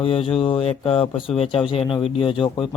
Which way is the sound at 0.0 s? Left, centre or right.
Left.